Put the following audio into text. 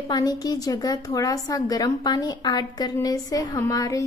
पानी की जगह थोड़ा सा गर्म पानी ऐड करने से हमारे